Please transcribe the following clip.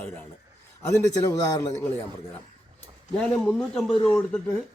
അതിന്റെ ചില ഉദാഹരണങ്ങൾ ഞാൻ പറഞ്ഞുതരാം. ഞാൻ 350 രൂപ കൊടുത്തിട്ട്.